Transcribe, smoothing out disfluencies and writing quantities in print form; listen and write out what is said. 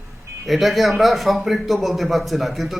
এটাকে আমরা সম্পৃক্ত বলতে পারছি না, কিন্তু।